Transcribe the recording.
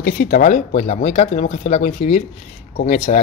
Muequecita, ¿vale? Pues la mueca tenemos que hacerla coincidir con esta de